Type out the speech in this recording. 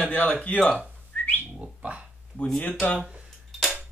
Dela aqui, ó. Opa. Bonita.